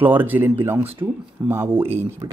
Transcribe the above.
Clorgyline belongs to MAO A inhibitor.